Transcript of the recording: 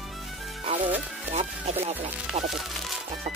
আৰু ইয়াত একো নাই, একো নাই, ইয়াত একো নাই। ইয়াত।